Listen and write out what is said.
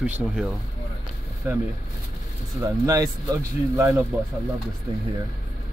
Constitutional Hill. Femi. This is a nice luxury liner bus. I love this thing here.